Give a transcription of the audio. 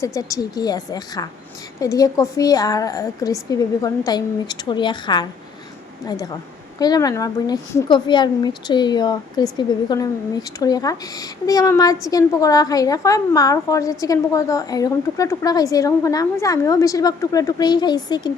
আচ্ছা ঠিকই আছে, খা। তো এদিকে কফি আর crispy baby corn তাই মিক্সড করিয়া খার। এই দেখো, কইলাম না আমার বইনে কফি আর mixed crispy baby corn mixed করিয়া খার। এদিকে আমার মা চিকেন পকোড়া খাইরা কয়, মার কর যে চিকেন পকোড়া তো এরকম টুকরা টুকরা খাইছে এরকম করে। আমি বলছি আমিও বেশিরভাগ টুকরা টুকরাই খাইছি, কিন্তু।